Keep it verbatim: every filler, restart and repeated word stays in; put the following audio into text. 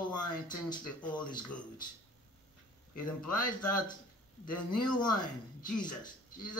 Wine thinks the old is good. It implies that the new wine, Jesus, Jesus.